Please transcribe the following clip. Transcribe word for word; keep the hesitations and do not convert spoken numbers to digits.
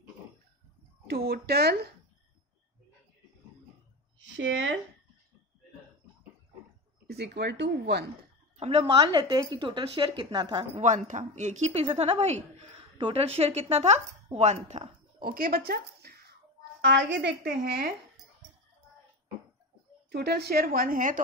Total share is equal to one. हम लोग मान लेते हैं कि टोटल शेयर कितना था, वन था, एक ही पैसा था ना भाई, टोटल शेयर कितना था, वन था। ओके बच्चा, आगे देखते हैं, total share one है तो।